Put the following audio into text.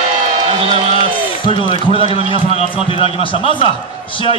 ありがとうございます。ということで、これだけの皆様が集まっていただきました。まずは試合。